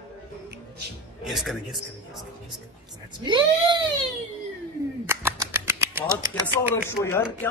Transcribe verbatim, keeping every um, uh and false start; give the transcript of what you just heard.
Guess करें, guess करें, guess करें, गेस करें। That's me. Fahad, कैसा हो रहा है शो यार? क्या?